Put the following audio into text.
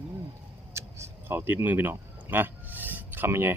ข้าวติดมือพี่น้อง มา คำใหญ่